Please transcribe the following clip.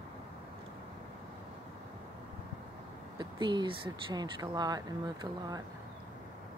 But these have changed a lot and moved a lot.